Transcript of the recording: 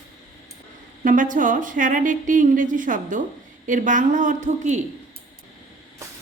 Number 6, শ্যারাড একটি ইংরেজি শব্দ, এর বাংলা অর্থ কী?